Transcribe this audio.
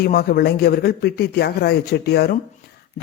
விளங்கியவர்கள் பிட்டி Thyagaraya செட்டியாரும்.